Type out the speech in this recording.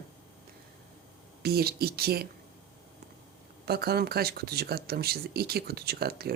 1, 2. Bakalım kaç kutucuk atlamışız. 2 kutucuk atlıyoruz.